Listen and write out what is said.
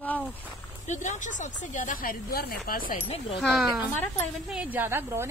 रुद्राक्ष सबसे ज्यादा हरिद्वार नेपाल साइड में ग्रोथ होते हैं। हमारा क्लाइमेट में ये ज्यादा ग्रो।